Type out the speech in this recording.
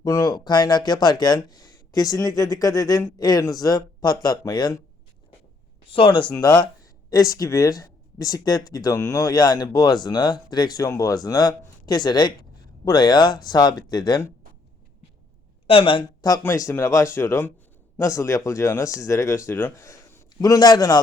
Bunu kaynak yaparken kesinlikle dikkat edin, ayarınızı patlatmayın. Sonrasında eski bir bisiklet gidonunu, yani boğazını, direksiyon boğazını keserek buraya sabitledim. Hemen takma işlemine başlıyorum. Nasıl yapılacağını sizlere gösteriyorum. Bunu nereden aldım?